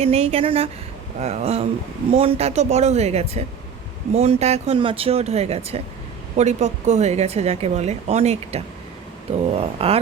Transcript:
নেই, কেননা মনটা তো বড় হয়ে গেছে, মনটা এখন ম্যাচিওর্ড হয়ে গেছে, পরিপক্ক হয়ে গেছে যাকে বলে অনেকটা। তো আর।